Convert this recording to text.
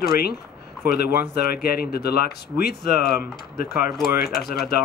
For the ones that are getting the deluxe with the cardboard as an add-on.